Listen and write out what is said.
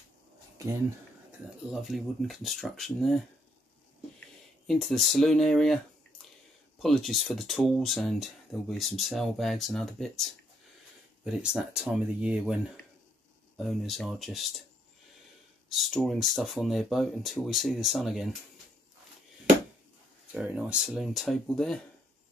Again, look at that lovely wooden construction there. Into the saloon area. Apologies for the tools, and there'll be some sailbags and other bits, but it's that time of the year when owners are just storing stuff on their boat until we see the sun again. Very nice saloon table there.